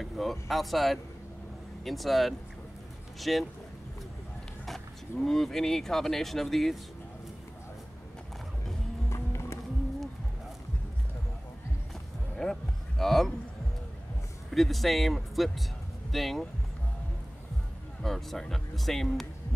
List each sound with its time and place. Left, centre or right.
0.0 s speech: centre
5.2 s speech: centre
9.1 s music: left
12.4 s a sound: centre
14.5 s speech: centre
18.0 s speech: centre